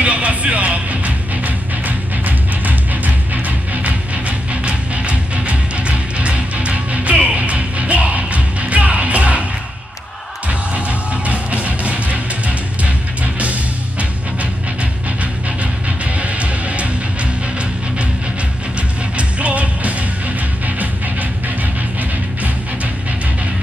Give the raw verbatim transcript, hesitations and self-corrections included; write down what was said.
Sudahkah siap? Two, one, go! Come on.